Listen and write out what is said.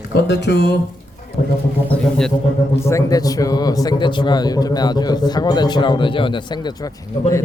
건대추. 이제 생대추가 요즘에 아주 사과대추라고 그러죠. 근데 생대추가 굉장히.